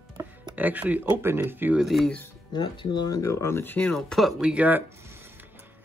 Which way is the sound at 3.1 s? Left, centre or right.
Left.